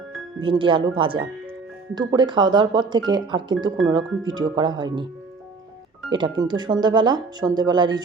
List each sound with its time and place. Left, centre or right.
0.4 s speech: right
6.1 s speech: centre